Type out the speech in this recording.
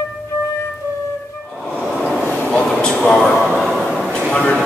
Welcome to our 200.